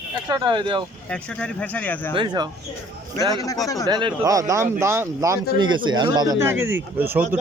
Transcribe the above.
100 টাকা দাও। 100 টাকার ফেসারি আছে। বুঝছো? হ্যাঁ, দাম দাম দাম কমে গেছে এখন বাজার নাই। 70 টাকা কেজি। ওই 70।